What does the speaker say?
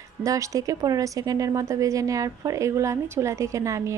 10 থেকে 15 সেকেন্ডের মতো ভেজে নেওয়ার পর এগুলো আমি চুলা থেকে নামিয়ে।